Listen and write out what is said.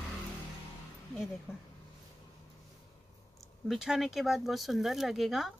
ये देखो, बिछाने के बाद बहुत सुंदर लगेगा।